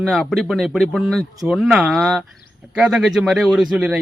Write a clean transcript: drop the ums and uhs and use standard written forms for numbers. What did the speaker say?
அப்படி பண்ணு இப்படி பண்ணுன்னு சொன்னால் அக்கா தங்கச்சி மாதிரியே ஒரு சொல்லிடுறேன்.